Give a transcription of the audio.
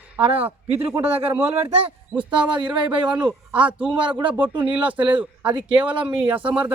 ఆడ పీతిరికుంట దగ్గర మొదలు పెడితే ముస్తాబాద్ 20/1 ఆ తూమార కూడా బొట్టు నీళ్ళు వస్తలేదు. అది కేవలం మీ అసమర్థ.